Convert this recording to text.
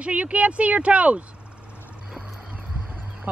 You can't see your toes.